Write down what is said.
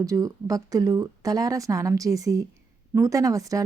రోజు భక్తులు తలారా స్నానం చేసి నూతన వస్త్రాలు.